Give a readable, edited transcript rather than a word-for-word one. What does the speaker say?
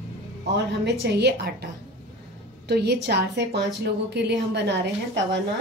और हमें चाहिए आटा। तो ये 4 से 5 लोगों के लिए हम बना रहे हैं तवा नान।